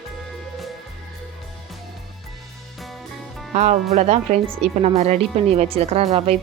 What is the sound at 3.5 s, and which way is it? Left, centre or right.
A woman's voice, right.